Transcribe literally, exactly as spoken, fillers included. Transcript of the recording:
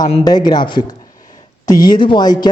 Sunday graphic. തീയതി വായിക്കാൻ.